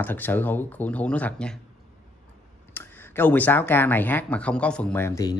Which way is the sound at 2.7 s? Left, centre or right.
Centre.